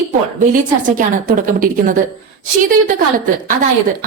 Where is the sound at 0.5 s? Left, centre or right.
Right.